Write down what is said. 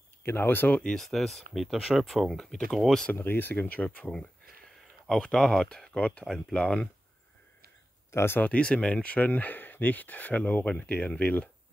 Genauso ist es mit der Schöpfung, mit der großen, riesigen Schöpfung. Auch da hat Gott einen Plan, dass er diese Menschen nicht verloren gehen will.